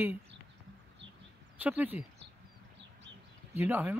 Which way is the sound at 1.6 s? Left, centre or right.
Centre.